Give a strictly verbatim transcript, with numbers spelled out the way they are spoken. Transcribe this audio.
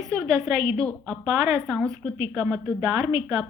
ಮೈಸೂರು ದಸರಾ ಇದು ಅಪಾರ ಸಾಂಸ್ಕೃತಿಕ ಮತ್ತು ಧಾರ್ಮಿಕ.